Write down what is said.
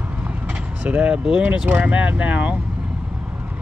So that balloon is where I'm at now.